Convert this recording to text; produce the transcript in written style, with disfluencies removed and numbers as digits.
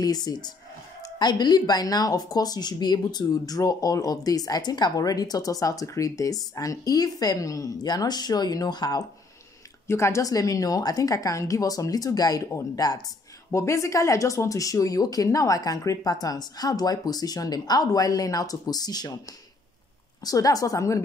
Place it. I believe by now, of course, you should be able to draw all of this. I think I've already taught us how to create this. And if you are not sure you know how, you can just let me know. I think I can give us some little guide on that. But basically, I just want to show you, okay, now I can create patterns. How do I position them? How do I learn how to position? So that's what I'm going to